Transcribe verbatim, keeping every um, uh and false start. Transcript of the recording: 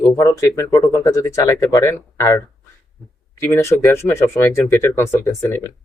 Overall treatment প্রোটোকলটা যদি চালাইতে পারেন, আর কৃমিনাশক দেওয়ার সময় সবসময় একজন ভেটের কনসালটেন্সি নেবেন।